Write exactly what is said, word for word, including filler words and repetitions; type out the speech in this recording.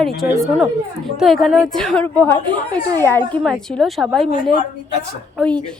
রিচুয়ালসগুলো। তো এখানে হচ্ছে ওর বর একটু ইয়ার্কি মারছিল, সবাই মিলে ওই।